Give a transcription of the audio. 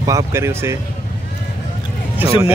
माफ करें उसे। उसे।